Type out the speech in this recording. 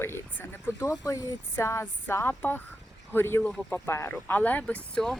Не подобається запах горілого паперу, але без цього.